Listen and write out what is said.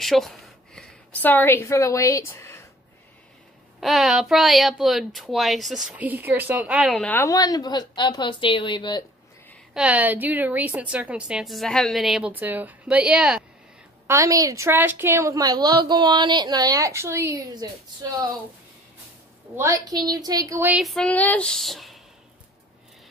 Sorry for the wait. I'll probably upload twice this week or something. I don't know. I wanted to post daily, but due to recent circumstances, I haven't been able to. But yeah, I made a trash can with my logo on it, and I actually use it. So, what can you take away from this?